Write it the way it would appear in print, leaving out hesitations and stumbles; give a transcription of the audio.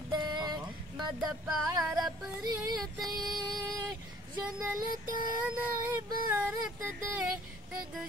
دی، ما د پاره پرېږدی، ژوند له تا نه عبارت دی. ته د.